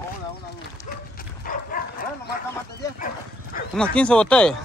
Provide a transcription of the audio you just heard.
Unas 15 botellas.